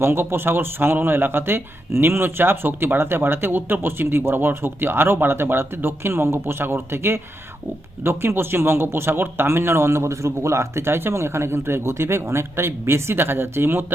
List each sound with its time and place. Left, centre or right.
0.0 s speech: right